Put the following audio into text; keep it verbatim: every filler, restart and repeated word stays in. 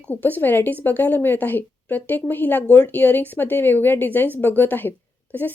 खूपच व्हरायटीज बघायला मिळत आहे. प्रत्येक महिला गोल्ड इयरिंग्स मध्ये वेगवेगळ्या डिझाईन्स बघत आहेत. तसेच.